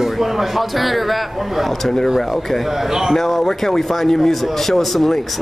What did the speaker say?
Alternative rap. Alternative rap, okay. Now, where can we find your music? Show us some links.